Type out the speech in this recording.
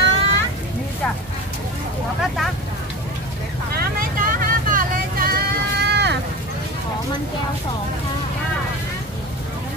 มีจ้ะ ขอก็จ้ะ น้ำไหมจ้า5 บาทเลยจ้า ขอมันแก้ว2ค่ะ